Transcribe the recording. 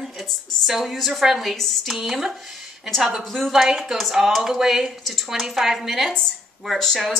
It's so user-friendly. Steam until the blue light goes all the way to 25 minutes where it shows.